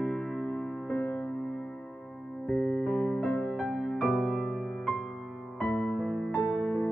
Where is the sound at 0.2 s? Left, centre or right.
Left.